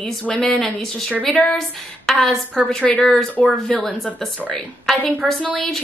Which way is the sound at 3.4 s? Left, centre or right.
Left.